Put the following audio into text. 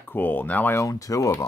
Cool. Now I own two of them.